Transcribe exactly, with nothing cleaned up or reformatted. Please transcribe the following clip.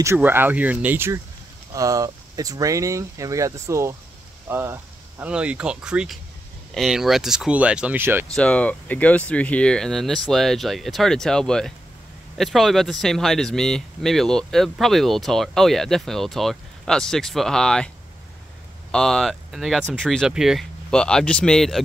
We're out here in nature. Uh, it's raining and we got this little, uh, I don't know, you call it creek, and we're at this cool ledge. Let me show you. So it goes through here, and then this ledge, like it's hard to tell, but it's probably about the same height as me, maybe a little, uh, probably a little taller. Oh yeah, definitely a little taller. About six foot high. Uh, and they got some trees up here, but I've just made a